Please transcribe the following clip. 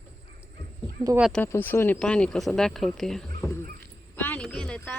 बघू आता आपण सोने पाणी कसं दाखवते. पाणी गेलंय.